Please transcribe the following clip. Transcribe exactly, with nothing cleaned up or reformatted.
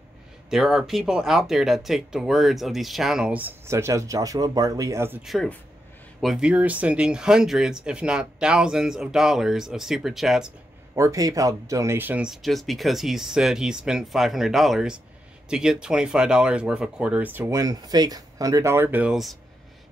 There are people out there that take the words of these channels, such as Joshua Bartley, as the truth, with viewers sending hundreds, if not thousands of dollars of super chats or PayPal donations just because he said he spent five hundred dollars to get twenty-five dollars worth of quarters to win fake hundred dollar bills.